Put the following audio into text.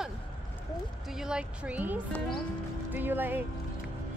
Do you like trees? Do you like